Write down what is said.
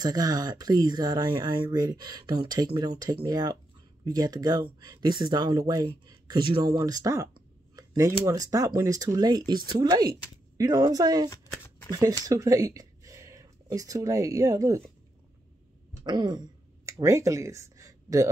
To God, please, God, I ain't ready. Don't take me, don't take me out. You got to go. This is the only way, because you don't want to stop. Now you want to stop when it's too late. It's too late. You know what I'm saying? It's too late. It's too late. Yeah, look. Reckless. The